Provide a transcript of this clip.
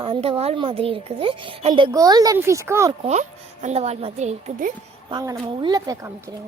அந்த வால் மாதிரி இருக்குது. அந்த கோல்டன் ஃபிஷ்க்கும் இருக்கும் அந்த வால் மாதிரி இருக்குது. வாங்க நம்ம உள்ளே போய் காமிக்கிறேன்.